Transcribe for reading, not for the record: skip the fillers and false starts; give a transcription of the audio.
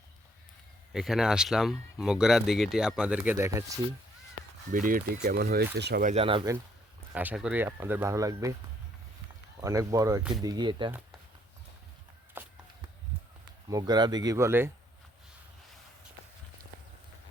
এখানে আসলাম, মোগরা দিঘিটি আপনাদেরকে দেখাচ্ছি। ভিডিওটি কেমন হয়েছে সবাই জানাবেন, আশা করি আপনাদের ভালো লাগবে। অনেক বড় একটি দিঘি এটা, মোগরা দিঘি বলে।